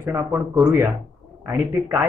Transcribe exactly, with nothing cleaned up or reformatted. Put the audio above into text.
आपण करूया आणि ते काय.